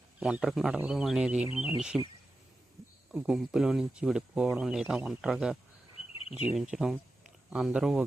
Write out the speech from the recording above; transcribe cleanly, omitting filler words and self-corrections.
ఒంటరిగా నడవడం అనేది మనిషి గుంపులో నుంచి విడిపోవడం లేదా ఒంటరిగా జీవించడం. అందరూ.